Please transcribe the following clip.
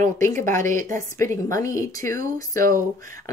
Don't think about it, that's spending money too. So I